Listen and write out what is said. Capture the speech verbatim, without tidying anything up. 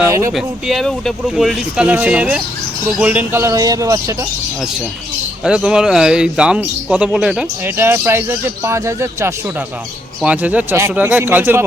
এটা পুরো উঠে যাবে, উঠে পুরো গোল্ডিশ কালার হয়ে যাবে, পুরো গোল্ডেন কালার হয়ে যাবে বাচ্চাটা। আচ্ছা আচ্ছা, তোমার আহ, এই দাম কত বলে এটা? এটার প্রাইস আছে পাঁচ হাজার চারশো টাকা। পাঁচ হাজার চারশো টাকায় কালচার।